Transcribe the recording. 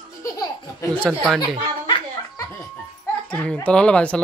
गुलशन पाण्डे। तर होला भाइ।